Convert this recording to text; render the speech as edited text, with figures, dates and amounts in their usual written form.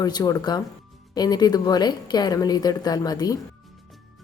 ഒഴിച്ചു കൊടുക്കാം. എന്നിട്ട് ഇതുപോലെ കാരമൽ ചെയ്തെടുത്താൽ മതി.